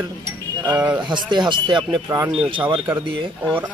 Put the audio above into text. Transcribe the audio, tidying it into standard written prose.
हंसते हंसते अपने प्राण न्यौछावर कर दिए और।